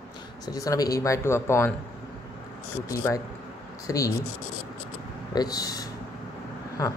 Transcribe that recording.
So it's going to be e by 2 upon 2t by 3, which,